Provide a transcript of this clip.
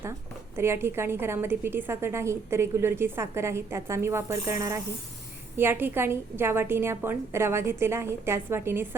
तर या ठिकाणी घरामध्ये पिठी साखर नाही तर रेग्युलर जी साखर आहे त्याचा मी वापर करणार आहे. या ठिकाणी ज्या वाटीने आपण रवा घेतलेला आहे त्याच वाटीने.